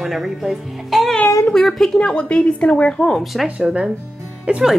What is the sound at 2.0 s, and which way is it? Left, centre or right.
Speech, left.